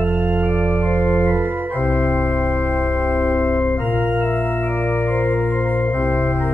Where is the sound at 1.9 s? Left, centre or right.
Left.